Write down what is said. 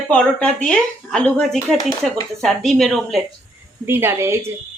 পরোটা দিয়ে আলু ভাজি খেতে ইচ্ছা করতেছে, আর ডিমের অমলেট ডিনারে। এই যে।